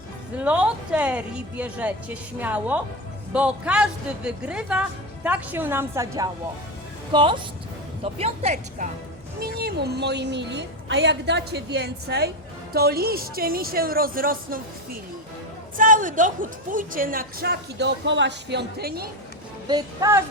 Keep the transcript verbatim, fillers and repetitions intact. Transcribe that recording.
Z loterii bierzecie śmiało, bo każdy wygrywa, tak się nam zadziało. Koszt to piąteczka, minimum, moi mili, a jak dacie więcej, to liście mi się rozrosną w chwili. Cały dochód pójdzie na krzaki dookoła świątyni, by każdy